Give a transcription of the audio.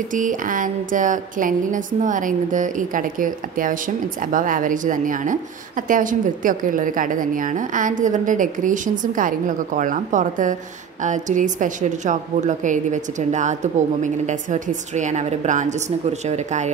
And cleanliness എന്ന് പറയുന്നത് ഈ കടയ്ക്ക് അത്യാവശ്യം it's above average തന്നെയാണ്. അത്യാവശ്യം വൃത്തിയൊക്കെ ഉള്ളൊരു കട തന്നെയാണ്. ആൻഡ് ഇവരുടെ ഡെക്കറേഷൻസും കാര്യങ്ങളൊക്കെ കൊള്ളാം. പുറത്ത് ടുഡേ സ്പെഷ്യൽ ഒരു ചോക്ക് ബോർഡിലൊക്കെ എഴുതി വെച്ചിട്ടുണ്ട്. അകത്ത് പോകുമ്പം ഇങ്ങനെ desert history and അവരുടെ ബ്രാഞ്ചസിനെ കുറിച്ച് ഒരു കാര്യം.